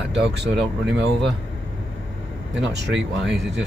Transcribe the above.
That dog so I don't run him over. They're not streetwise, they're just.